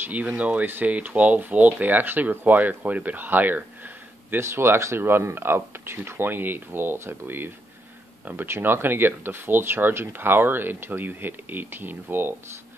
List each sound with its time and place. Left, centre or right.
0.0 s speech: right
4.5 s speech: right